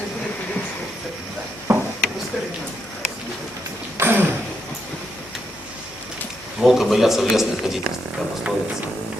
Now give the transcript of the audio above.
Будете вирішувати це питання. Розкажіть нам. Волка боятся, в лес не ходить, есть такая пословица.